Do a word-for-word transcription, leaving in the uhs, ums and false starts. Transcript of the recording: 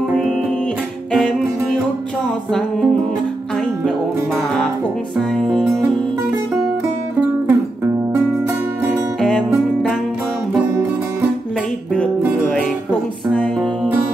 Em hiếu cho rằng ai nhậu mà không say. Em đang mơ mộng lấy được người không say.